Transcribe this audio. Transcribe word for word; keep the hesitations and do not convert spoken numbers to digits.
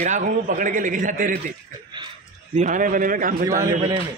ग्राहकों को पकड़ के लेके जाते रहते। दीवाने बने में काम दीवाने बने में।